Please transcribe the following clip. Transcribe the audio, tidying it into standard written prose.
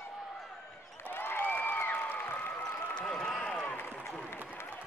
High, high for two.